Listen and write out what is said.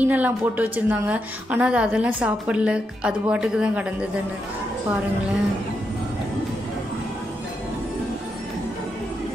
மீனெல்லாம் போட்டு வச்சுருந்தாங்க. ஆனால் அதெல்லாம் சாப்பிடல, அது பாட்டுக்கு தான் கிடந்ததுன்னு பாருங்களேன்.